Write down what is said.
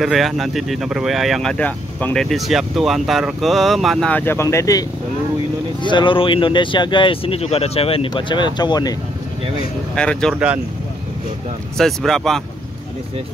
Ya, nanti di nomor WA yang ada. Bang Dedi siap tuh antar ke mana aja Bang Dedi. Seluruh Indonesia. Seluruh Indonesia guys. Ini juga ada cewek nih, buat cewek cowok nih. Cewek itu. Air Jordan. Jordan. Size berapa? Ini size.